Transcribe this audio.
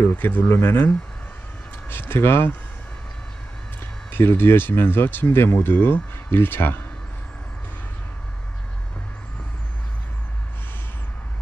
이렇게 누르면은 시트가 뒤로 뉘어지면서 침대 모드 1차.